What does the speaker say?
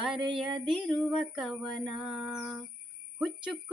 ಬರೆಯದಿರುವ ಕವನ. ಹುಚ್ಚು.